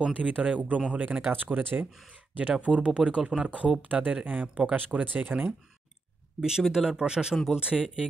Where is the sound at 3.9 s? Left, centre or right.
Right.